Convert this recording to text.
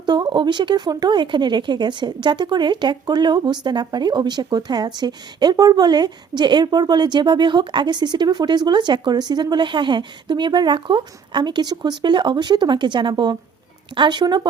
তো অভিষেকের ফোনটাও এখানে রেখে গেছে, যাতে করে ট্যাগ করলেও বুঝতে না পারি অভিষেক কোথায় আছে। এরপর বলে যেভাবে হোক আগে সিসিটিভি ফুটেজগুলো চেক করো। সিজন বলে হ্যাঁ হ্যাঁ, তুমি এবার রাখো, আমি কিছু খোঁজ পেলে অবশ্যই তোমাকে জানাবো। আর শোনো।